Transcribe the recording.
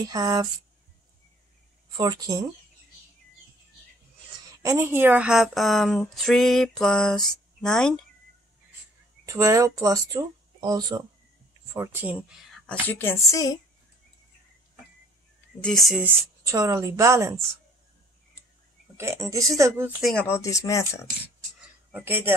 Have 14, and here I have 3 plus 9, 12 plus 2, also 14. As you can see, this is totally balanced. Okay, and this is the good thing about this method. Okay,